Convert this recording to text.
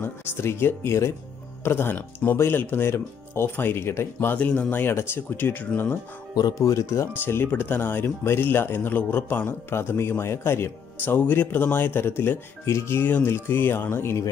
സ്ത്രീക്ക് ഏറെ പ്രധാനം. മൊബൈൽ അല്പനേരം ഓഫായിരിക്കട്ടെ. വാതിൽ നന്നായി അടച്ച് കുറ്റിയിട്ടിട്ടുണ്ടെന്ന് ഉറപ്പുവരുത്തുക. ശല്യപ്പെടുത്താൻ ആരും വരില്ല എന്നുള്ള ഉറപ്പാണ് പ്രാഥമികമായ കാര്യം. സൗകര്യപ്രദമായ തരത്തിൽ ഇരിക്കുകയോ നിൽക്കുകയോ ആണ് ഇനി.